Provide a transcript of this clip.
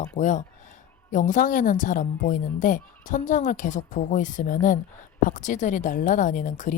고요. 영상에는 잘 안 보이는데 천장을 계속 보고 있으면은 박쥐들이 날아다니는 그림.